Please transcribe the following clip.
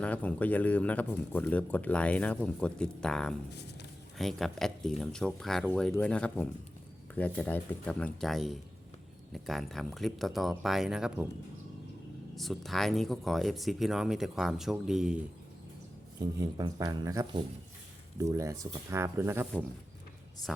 นะครับผมก็อย่าลืมนะครับผมกด love กดไลค์นะครับผมกดติดตาม ให้กับแอดตีนำโชคพารวยด้วยนะครับผมเพื่อจะได้เป็นกำลังใจ ในการทำคลิปต่อๆไปนะครับผม สุดท้ายนี้ก็ขอ FC พี่น้องมีแต่ความโชคดี เฮงๆ ปังๆ นะครับผม ดูแลสุขภาพด้วยนะครับผม